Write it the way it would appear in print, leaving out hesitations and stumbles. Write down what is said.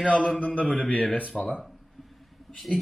Alındığında böyle bir heves falan. İşte.